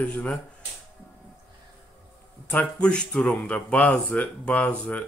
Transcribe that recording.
Takmış durumda bazı.